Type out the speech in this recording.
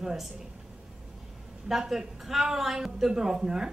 University. Dr. Caroline Debrovner.